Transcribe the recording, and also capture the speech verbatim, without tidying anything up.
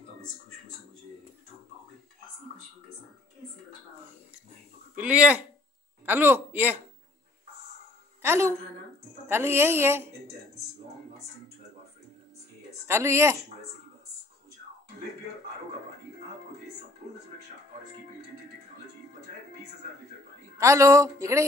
अब इस खुशबू से मुझे ढूंढ पाओगे? ऐसी खुशबू के साथ कैसे बच पाओगे? नहीं पकड़। पिल्लू ये, कालू ये, कालू कालू ये ये। Intense, long lasting twelve hour fragrance. A S. Kalu ये। खुशबू ऐसी कि बस खो जाओ। लिव प्योर R O का पानी आपको दे संपूर्ण सुरक्षा और इसकी पेटेंटेड टेक्नोलॉजी बचाए बीस हजार लीटर पानी। कालू इकडे।